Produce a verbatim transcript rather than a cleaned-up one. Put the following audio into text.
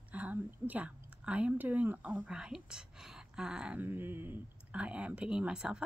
Um, yeah, I am doing all right. Um, I am picking myself